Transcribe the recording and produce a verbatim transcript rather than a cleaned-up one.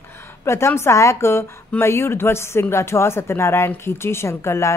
प्रथम सहायक मयूर ध्वज सिंह राठौर, सत्यनारायण खींची, शंकरलाल।